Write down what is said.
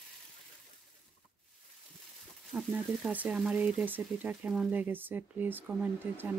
আপনাদের কাছে আমার এই রেসিপিটা কেমন লেগেছে প্লিজ কমেন্টে জানাবেন।